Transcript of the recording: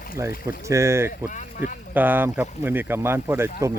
ไลค์กดแชร์กดติดตามครับมื้อนี้กับมานพ่อได้ต้ม